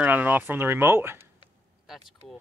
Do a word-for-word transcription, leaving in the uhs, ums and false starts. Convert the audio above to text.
Turn on and off from the remote. That's cool.